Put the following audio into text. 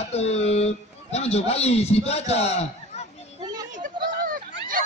Satu. Jangan jauh kali, situ aja.